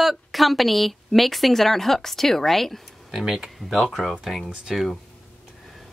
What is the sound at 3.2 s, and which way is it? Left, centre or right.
Speech, centre.